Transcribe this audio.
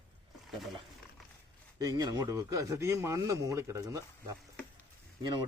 കേട്ടല്ലോ, ഇങ്ങനെ അങ്ങോട്ട് വെക്കുക. എന്നിട്ട് ഈ മണ്ണ് മുകളിൽ കിടക്കുന്ന ഇതാ ഇങ്ങനെ അങ്ങോട്ട്.